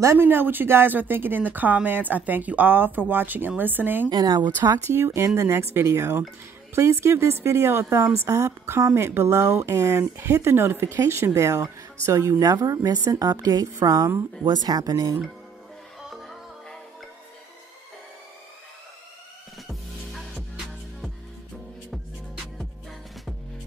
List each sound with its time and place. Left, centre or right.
0.0 s speech: right
0.3 s speech: right
4.1 s speech: right
4.8 s speech: right
5.5 s a woman's voice: right
9.9 s a woman's voice: right
14.5 s speech: right